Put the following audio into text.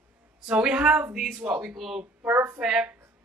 So we have this what we call perfect.